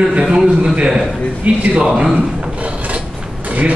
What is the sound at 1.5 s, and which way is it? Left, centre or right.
Speech, right.